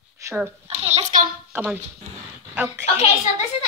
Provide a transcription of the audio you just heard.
Sure. Okay, let's go. Come on. Okay. Okay, so this is the